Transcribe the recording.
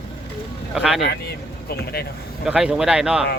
ราคานี่ ส่งไม่ได้ครับ ราคานี่ส่งไม่ได้เนาะ